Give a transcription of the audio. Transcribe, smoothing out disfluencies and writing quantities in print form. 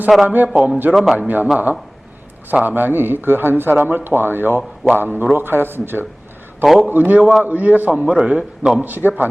사람의 범죄로 말미암아 사망이 그 한 사람을 통하여 왕노릇하였은즉 더욱 은혜와 의의 선물을 넘치게.